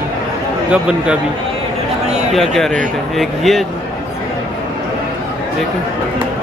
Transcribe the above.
गब्बन का भी क्या क्या रेट है। एक ये देखें।